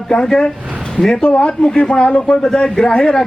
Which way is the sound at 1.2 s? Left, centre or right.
Left.